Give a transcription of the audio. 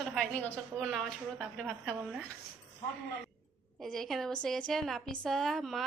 হয়নি, গোসল করবো, নামাজ পড়বো, তারপরে ভাত খাবো আমরা। এই যে এখানে বসে গেছে নাফিসা, মা।